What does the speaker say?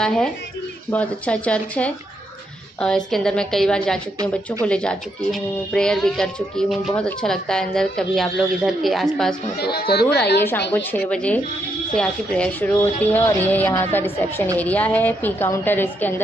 है। बहुत अच्छा चर्च है। इसके अंदर मैं कई बार जा चुकी हूँ, बच्चों को ले जा चुकी हूँ, प्रेयर भी कर चुकी हूँ। बहुत अच्छा लगता है अंदर। कभी आप लोग इधर के आसपास हों तो ज़रूर आइए। शाम को 6 बजे से यहाँ की प्रेयर शुरू होती है। और ये यहाँ का रिसेप्शन एरिया है, फी काउंटर इसके अंदर।